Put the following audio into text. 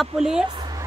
Pulis.